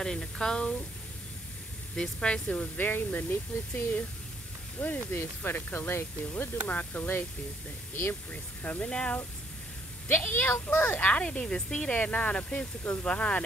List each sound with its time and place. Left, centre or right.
0.0 s speech: centre
2.0 s speech: centre
2.8 s speech: left
6.7 s speech: left
8.8 s speech: left
10.0 s speech: left
10.9 s speech: left
11.2 s speech: centre